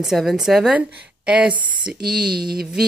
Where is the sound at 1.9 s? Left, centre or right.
Centre.